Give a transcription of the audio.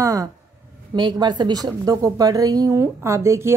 मैं एक बार सभी शब्दों को पढ़ रही हूँ, आप देखिए।